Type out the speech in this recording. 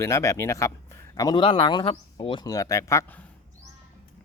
เลยนะแบบนี้นะครับเอามาดูด้านหลังนะครับโอ้ยเหงื่อแตกพัก